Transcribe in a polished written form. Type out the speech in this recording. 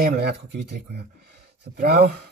Jemlje, ja, tako kot je Vid rekel, ja. Se pravi,